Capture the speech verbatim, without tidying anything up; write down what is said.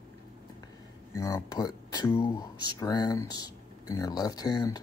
You're gonna put two strands in your left hand.